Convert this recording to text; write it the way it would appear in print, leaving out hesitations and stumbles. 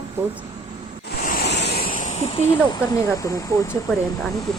कितीही लवकर निघा तुम्ही पोहोचेपर्यंत आणि.